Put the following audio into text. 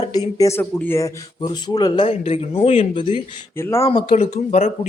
எல்லார்ட்டையும் பேசக்கூடிய ஒரு சூழலில் இன்றைக்கு நோய் என்பது எல்லா மக்களுக்கும் வரக்கூடிய.